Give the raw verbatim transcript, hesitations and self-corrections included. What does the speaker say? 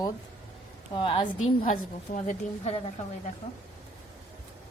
তো আজ ডিম ভাজবো, তোমাদের ডিম ভাজা দেখাবো। এই দেখো।